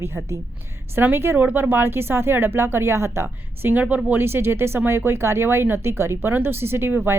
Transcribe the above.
હતી. શ્રમિકે રોડ પર બાળકી સાથે અડપલા કર્યા હતા. સિંગણપોર પોલીસે જે તે સમયે કોઈ કાર્યવાહી નહોતી કરી, પરંતુ સીસીટીવી.